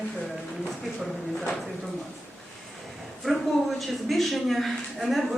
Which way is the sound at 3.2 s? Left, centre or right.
Centre.